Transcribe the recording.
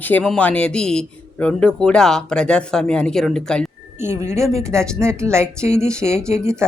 సంక్షేమం అనేది రెండు కూడా ప్రజాస్వామ్యానికి రెండు కళ్ళు. ఈ వీడియో మీకు నచ్చినట్లు లైక్ చేయండి, షేర్ చేయండి.